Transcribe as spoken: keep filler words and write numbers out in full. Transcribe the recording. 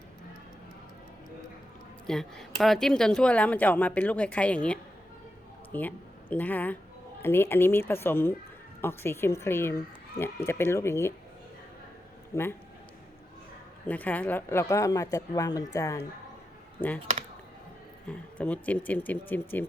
นะพอเราจิ้มจนทั่วแล้วมันจะออกมาเป็นรูปคล้ายๆอย่างเงี้ย อย่างเงี้ยนะคะ อันนี้อันนี้มีผสมออกสีครีมครีมเนี่ยมันจะเป็นรูปอย่างนี้ เห็นไหม นะคะแล้วเราก็เอามาจัดวางบนจาน นะ สมมติจิ้มจิ้มจิ้มจิ้มจิ้ม